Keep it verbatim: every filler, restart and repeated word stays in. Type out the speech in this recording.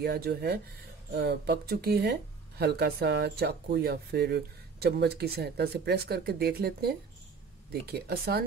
जो है पक चुकी है। हल्का सा चाकू या फिर चम्मच की सहायता से प्रेस करके देख लेते हैं। देखिए आसान।